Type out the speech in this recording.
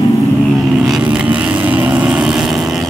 (no speech)